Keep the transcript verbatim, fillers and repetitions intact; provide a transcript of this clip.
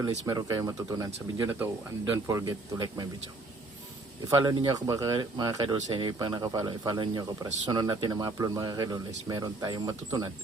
Is meron kayong matutunan sa video na to, and don't forget to like my video. I-follow niyo ako mga kaidol sa hindi pa naka-follow, i-follow niyo ako para sa sunod natin na ma-upload, mga kaidol, is meron tayong matutunan.